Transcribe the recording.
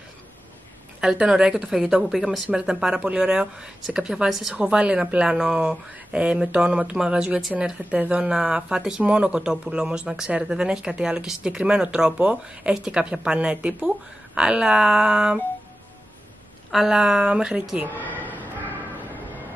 Αλλά ήταν ωραία και το φαγητό που πήγαμε σήμερα ήταν πάρα πολύ ωραίο. Σε κάποια φάση σας έχω βάλει ένα πλάνο με το όνομα του μαγαζιού, έτσι αν έρθετε εδώ να φάτε. Έχει μόνο κοτόπουλο όμως, να ξέρετε, δεν έχει κάτι άλλο και συγκεκριμένο τρόπο. Έχει και κάποια πανέ τύπου, αλλά μέχρι εκεί.